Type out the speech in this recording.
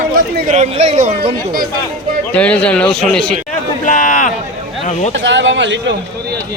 3970. સાહેબ, આમાં લીટો.